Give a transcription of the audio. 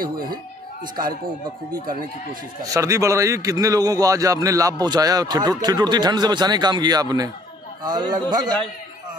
हुए हैं, इस कार्य को बखूबी करने की कोशिश कर। सर्दी बढ़ रही है, कितने लोगों को आज आपने लाभ पहुंचाया? ठिठुरती ठंड से बचाने का काम किया आपने। लगभग।